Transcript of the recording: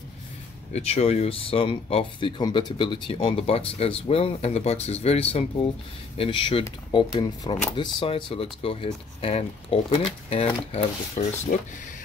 It shows you some of the compatibility on the box as well, and the box is very simple and it should open from this side. So let's go ahead and open it and have the first look.